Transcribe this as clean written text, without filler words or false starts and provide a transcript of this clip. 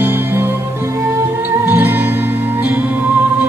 (no speech)